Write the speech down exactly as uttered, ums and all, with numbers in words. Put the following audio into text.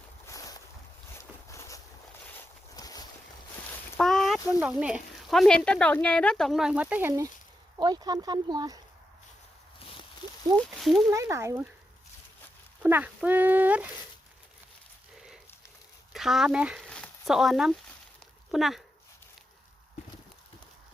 ปาดเบิ่งดอกนี่ความเห็นแต่ดอกใหญ่แล้วดอกน้อยหัวแต่เห็นนี่โอ้ยคันคันหัว ยุงยุงหลายหลายๆวะ พุ่นน่ะปืด ขาแม่ สะอ่อนน้ำ พุ่นน่ะ